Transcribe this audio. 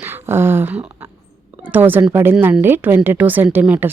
1000 పడిందండి, 22 సెంటీమీటర్స్.